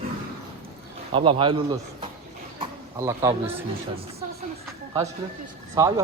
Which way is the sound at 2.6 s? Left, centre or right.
Centre.